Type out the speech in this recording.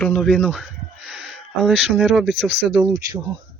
Новину. Але що не робиться, все до лучшого.